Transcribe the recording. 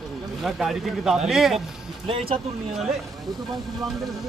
गाडी तिकडे दाबली. इथल्या याच्यातून निघाले.